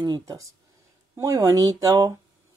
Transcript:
Muy bonito.